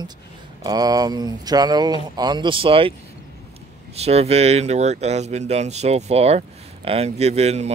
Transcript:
Channel on the site, surveying the work that has been done so far and giving